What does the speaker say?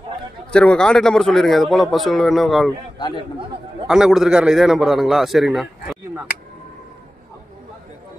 சரி, உங்கள் contact number சொல்லிடுங்க. இது போல் பசுகள் வேணும் கால் அண்ணன் கொடுத்துருக்காருல, இதே நம்பர் தானுங்களா? சரிங்கண்ணா.